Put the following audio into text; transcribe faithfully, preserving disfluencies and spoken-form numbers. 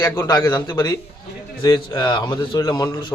এক ঘন্টা আগে জানতে পারি যে আহ, আমাদের চড়িলাম মণ্ডল।